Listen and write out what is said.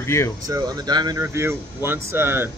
Review. So on the diamond review, once